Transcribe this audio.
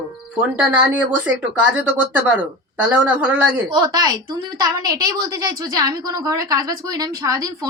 ফোনটা না নিয়ে বসে একটু কাজও তো করতে পারো, তাহলেও না ভালো লাগে। ও তাই, তুমি তার মানে এটাই বলতে চাইছো যে আমি কোনো ঘরে কাজ বাজ করি না, আমি সারাদিন ফোন।